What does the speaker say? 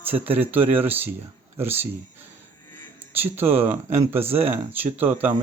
Це територія Росії. Чи то НПЗ, чи то там.